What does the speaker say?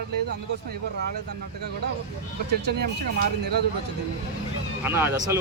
లేదు, అందుకోసం ఎవరు రాలేదు అన్నట్టుగా కూడా ఒక చర్చనీయాంశంగా మారింది. ఎలా చూడొచ్చు దీన్ని? అన్న, అది అసలు.